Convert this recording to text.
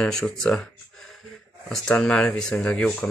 Utca. Aztán már viszonylag jók a